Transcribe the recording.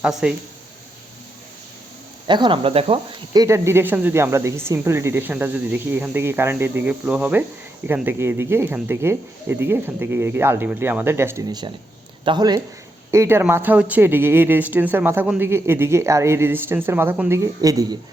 আছেই। এখন আমরা দেখো, এইটার ডিরেকশন যদি আমরা দেখি, সিম্পল ডিরেকশনটা যদি দেখি, এখান থেকে কারেন্ট এদিকে ফ্লো হবে, এখান থেকে এদিকে, এখান থেকে এদিকে, এখান থেকে এদিকে, আলটিমেটলি আমাদের ডেস্টিনেশনে। তাহলে এইটার মাথা হচ্ছে এদিকে, এই রেজিস্ট্যান্সের মাথা কোন দিকে? এদিকে। আর এই রেজিস্ট্যান্সের মাথা কোন দিকে? এদিকে।